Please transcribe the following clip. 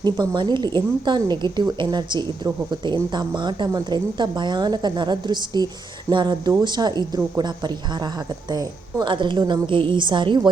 ನಿಮ್ಮ ಮನೇಲಿ ಎಂಥ ನೆಗೆಟಿವ್ ಎನರ್ಜಿ ಇದ್ದರೂ ಹೋಗುತ್ತೆ, ಎಂಥ ಮಾಟ ಮಂತ್ರ, ಎಂಥ ಭಯಾನಕ ನರದೃಷ್ಟಿ ನರದೋಷ ಇದ್ದರೂ ಕೂಡ ಪರಿಹಾರ ಆಗುತ್ತೆ. ಅದರಲ್ಲೂ ನಮಗೆ ಈ ಸಾರಿ.